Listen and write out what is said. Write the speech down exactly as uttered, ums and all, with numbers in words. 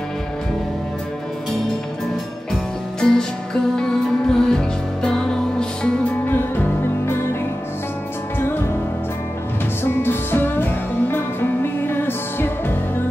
Sans douceur, on m'a promis le ciel.